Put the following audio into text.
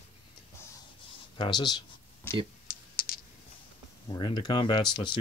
Passes. Yep. We're into combats. Let's do